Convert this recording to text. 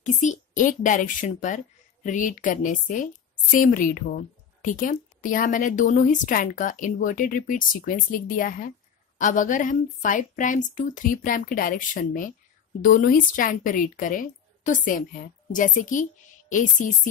किसी एक डायरेक्शन पर रीड करने से सेम रीड हो। ठीक है, तो यहाँ मैंने दोनों ही स्ट्रैंड का inverted repeat sequence लिख दिया है। अब अगर हम 5 prime to 3 prime के डायरेक्शन में दोनों ही स्ट्रैंड पर रीड करें तो सेम है, जैसे कि ACC।